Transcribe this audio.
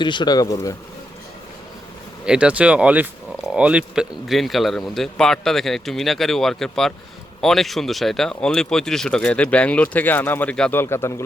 300 টাকা পড়বে। এটা হচ্ছে olive olive green কালারের মধ্যে। পাড়টা দেখেন, একটু মিনাকারি ওয়ার্কের পাড়, অনেক সুন্দর শাড়িটা, অনলি 3500 টাকা। এটা ব্যাঙ্গালোর থেকে আনা আমার গাদোয়াল কাতানগুলো।